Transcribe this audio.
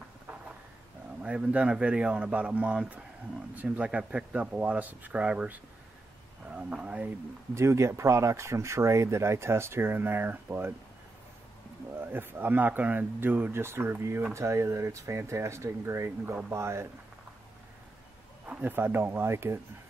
I haven't done a video in about a month. It seems like I picked up a lot of subscribers. I do get products from Schrade that I test here and there, but if I'm not going to do just a review and tell you that it's fantastic and great and go buy it if I don't like it.